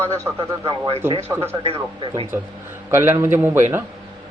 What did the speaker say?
माझं स्वतःच जमवायचं, स्वतःसाठीच बघतोय मी. तुमचंच. कल्याण म्हणजे मुंबई ना?